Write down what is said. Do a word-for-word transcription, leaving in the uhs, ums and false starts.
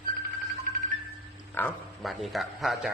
เอาบัดนี้ก็พระอาจารย์